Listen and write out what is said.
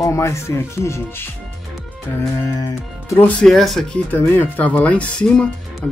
Qual mais tem aqui, gente? Trouxe essa aqui também, ó, que tava lá em cima.